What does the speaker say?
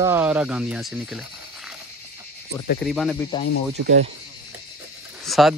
सारा गंद यहाँ से निकला। और तकरीबन अभी टाइम हो चुका है 7।